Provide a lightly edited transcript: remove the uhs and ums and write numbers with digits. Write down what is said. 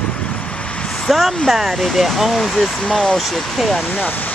Somebody that owns this mall should care enough.